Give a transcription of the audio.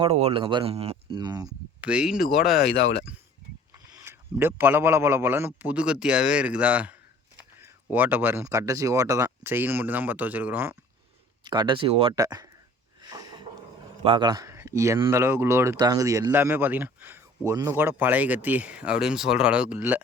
கூட ஓடலைங்க பாருங்க. பெயிண்ட்டு கூட இதாகல, அப்படியே பல பல பல பலன்னு புது கத்தியாகவே இருக்குதா. ஓட்டை பாருங்கள், கடைசி ஓட்டை தான். செயின் மட்டும் தான் பற்ற வச்சுருக்குறோம். கடைசி ஓட்டை பார்க்கலாம் எந்த அளவுக்கு லோடு தாங்குது. எல்லாமே பார்த்தீங்கன்னா ஒன்று கூட பழைய கத்தி அப்படின்னு சொல்கிற அளவுக்கு இல்லை.